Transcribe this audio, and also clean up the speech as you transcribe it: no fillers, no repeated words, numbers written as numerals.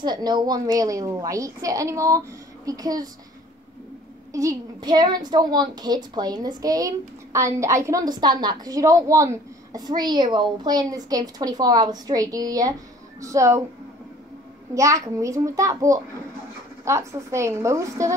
That no one really likes it anymore because parents don't want kids playing this game, and I can understand that because you don't want a 3-year-old playing this game for 24 hours straight, do you? So, yeah, I can reason with that, but that's the thing. Most of the